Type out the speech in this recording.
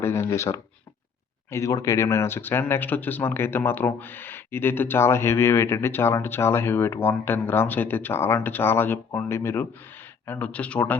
Design చేశారు. ఇది కూడా KTM 916. And next వచ్చేసి మనకైతే మాత్రం ఇదైతే చాలా హెవీ వెయిట్ అండి. చాలా అంటే చాలా heavy weight, 110 grams అయితే చాలా అంటే చాలా చెప్పుకోండి మీరు. అండ్ వచ్చేసి చూడడానికి.